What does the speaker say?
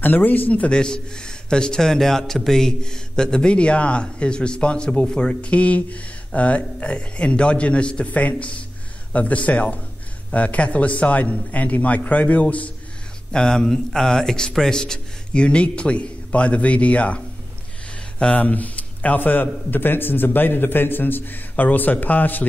And the reason for this has turned out to be that the VDR is responsible for a key endogenous defense of the cell. Cathelicidin antimicrobials are expressed uniquely by the VDR. Alpha defensins and beta defensins are also partially